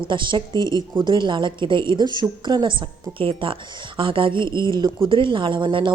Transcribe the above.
ಶಕ್ತಿ ಈ ಕುದುರೆ ಲಾಳಕ್ಕಿದೆ. ಇದು ಶುಕ್ರನ ಸಂಕೇತ. ಹಾಗಾಗಿ ಈ ಕುದುರೆ ಲಾಳವನ್ನು ನಾವು.